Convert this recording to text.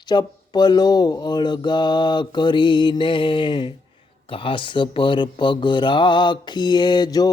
ચપ્પલો અળગા કરીને ઘાસ પર પગ રાખીએ જો.